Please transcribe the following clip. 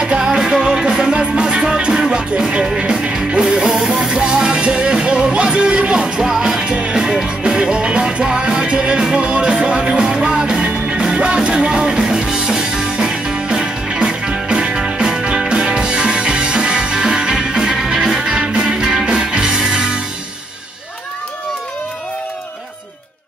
I gotta go, 'cause I lost my soul to rock and roll. We all want rock and roll. What do you want? Rock and roll. We all want rock and roll. That's why we want rock, rock and roll.